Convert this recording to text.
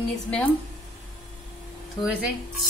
इसमें हम थोड़े से।